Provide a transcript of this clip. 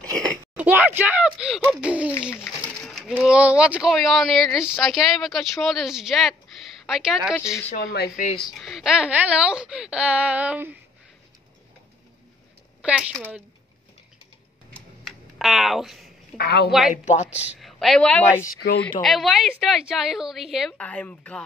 Watch out! What's going on here? I can't even control this jet. I can't control. Actually, showing my face. Hello. Crash mode. Ow. Ow, my butt. Why my scrotum. And why is there a giant holding him? I'm God.